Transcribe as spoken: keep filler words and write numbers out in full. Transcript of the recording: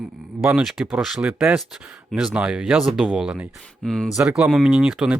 Баночки пройшли тест, не знаю, я задоволений. М, За рекламу мені ніхто не